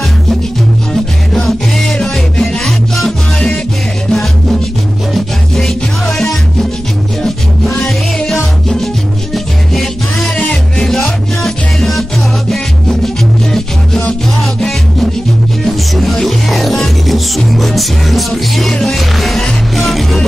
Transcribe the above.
A un relojero y verá cómo le queda. Oiga, señora, si a su marido se le para el reloj, no se lo toque, mejor lo coge, Un sonido en su máxima expresión. Y no.